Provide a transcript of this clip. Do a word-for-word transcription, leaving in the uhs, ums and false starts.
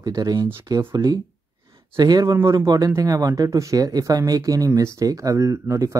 Copy the range carefully. So here one more important thing I wanted to share. If I make any mistake, I will notify.